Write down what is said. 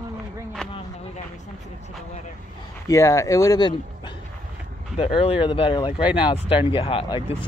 When we bring your mom, though, we gotta be sensitive to the weather. Yeah, it would have been the earlier the better. Like right now, it's starting to get hot. Like this.